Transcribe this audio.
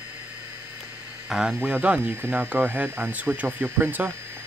And we are done. You can now go ahead and switch off your printer.